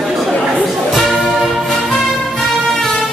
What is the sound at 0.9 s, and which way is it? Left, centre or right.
Music, centre.